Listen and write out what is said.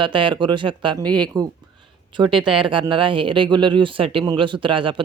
तयार करू शकता. मी हे खूप छोटे तयार करणार आहे. रेग्युलर यूजसाठी मंगळसूत्र आज आपण.